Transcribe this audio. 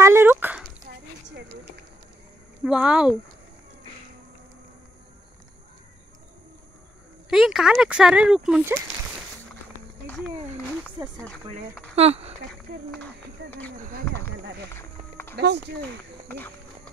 काले रुख. वाव, हे कालक सारे रुख म्हणजे? हेजे निम्स आसात पळय. हां. कट करून हिका घाल्यार गाडया घाल्यार बेस्ट.